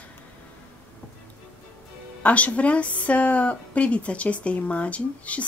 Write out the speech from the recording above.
Aș vrea să priviți aceste imagini și